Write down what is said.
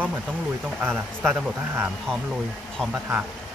ก็เหมือนต้องลุยต้องอะไรสไตล์ตำรวจทหารพร้อมลุยพร้อมปะทะ